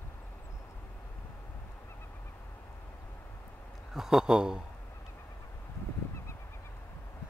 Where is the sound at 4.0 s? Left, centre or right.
Centre.